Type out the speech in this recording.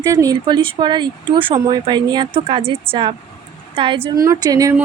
Nail polish পরার একটুও সময় পাইনি, এত কাজের চাপ। তাই জন্য ট্রেনের।